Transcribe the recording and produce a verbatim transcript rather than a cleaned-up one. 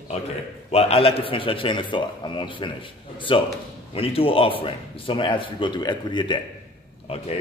Okay. Well, I like to finish that train of thought. I won't finish. So, when you do an offering, if someone asks you to go do equity or debt, okay?